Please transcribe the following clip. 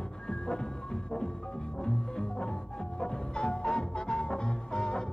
(no speech)